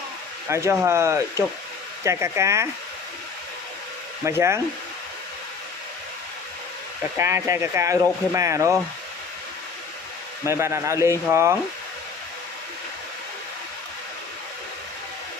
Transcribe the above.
ហើយចុះជុកចែកកាកាមកចឹងកាកាចែកកាកាឲ្យរោគគេមកនោះមិនបានឲ្យលេងផង។